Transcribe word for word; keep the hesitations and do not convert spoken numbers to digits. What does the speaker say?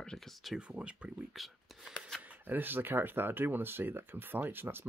Because the two four is pretty weak. So. And this is a character that I do want to see that can fight, and that's